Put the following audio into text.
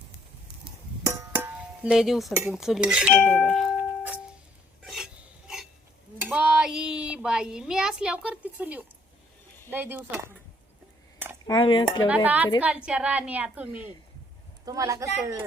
लय दिवसातून चुली उचलेली बाई. बाई बाई, मी असल्यावर करते चुलीव लय दिवसातून. पण आम्ही असल्यावर आता नाही करीत. आजकालच्या राण्या तुम्ही, तुम्हाला कसं.